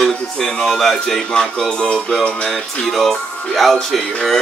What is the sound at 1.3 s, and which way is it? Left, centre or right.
Music, centre.